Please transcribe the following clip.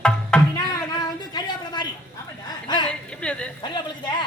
அப்படின்னா நான் வந்து கறிவேப்பிலை மாதிரி. என்னது? எப்படி அது? கறிவேப்பிலை இருக்குதே.